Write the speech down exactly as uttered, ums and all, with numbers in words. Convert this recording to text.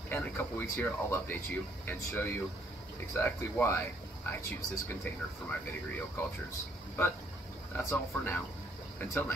And in a couple weeks here, I'll update you and show you exactly why I choose this container for my vinegar eel cultures. But that's all for now. Until next